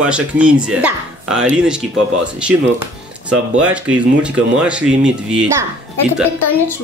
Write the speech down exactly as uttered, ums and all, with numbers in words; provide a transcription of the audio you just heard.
Черепашек-ниндзя. Да. А Алиночке попался щенок. Собачка из мультика «Маша и Медведь». Да, это Итак, питомец.